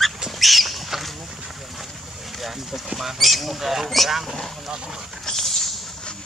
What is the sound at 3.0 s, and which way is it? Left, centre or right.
Speech, centre.